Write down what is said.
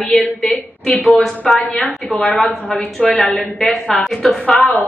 Tipo España, tipo garbanzos, habichuelas, lentejas, estofado.